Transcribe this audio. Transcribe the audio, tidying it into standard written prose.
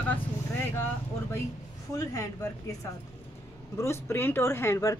का सूट रहेगा और भाई फुल हैंडवर्क के साथ, ब्रूस प्रिंट और हैंडवर्क।